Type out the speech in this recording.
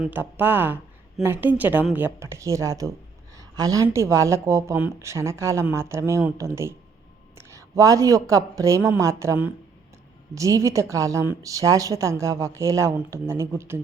తప్ప నటించడం ఎప్పటికీ రాదు. అలాంటి వాళ్ళ కోపం క్షణకాలం మాత్రమే ఉంటుంది. వారి యొక్క ప్రేమ మాత్రం జీవితకాలం శాశ్వతంగా ఒకేలా ఉంటుందని గుర్తుంచుకోవాలి.